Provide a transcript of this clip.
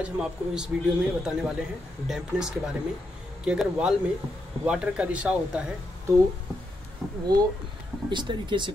आज हम आपको इस वीडियो में बताने वाले हैं डैम्पनेस के बारे में कि अगर वाल में वाटर का रिसाव होता है तो वो इस तरीके से।